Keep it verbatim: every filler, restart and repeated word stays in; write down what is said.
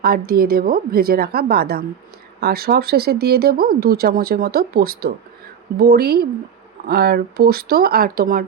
আর দিয়ে দেব ভেজে রাখা বাদাম। আর সব শেষে দিয়ে দেব দু চামচের মতো পোস্ত। বড়ি আর পোস্ত আর তোমার।